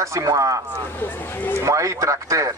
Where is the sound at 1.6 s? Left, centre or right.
Right.